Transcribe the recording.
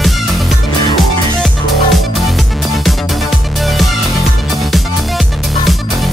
(no speech)